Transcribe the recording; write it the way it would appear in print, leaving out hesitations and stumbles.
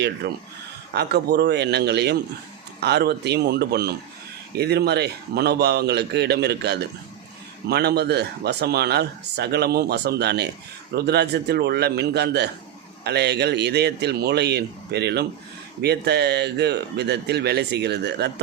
ஏற்றும். ஆக்கப்பூர்வ எண்ணங்களையும் ஆர்வத்தையும் உண்டு பண்ணும். எதிர்மறை மனோபாவங்களுக்கு இடமிருக்காது. மனமது வசமானால் சகலமும் வசம்தானே. ருத்ராட்சத்தில் உள்ள மின்காந்த அலைகள் இதயத்தில் மூளையின் பேரிலும் வியத்தகு விதத்தில் வேலை செய்கிறது. இரத்த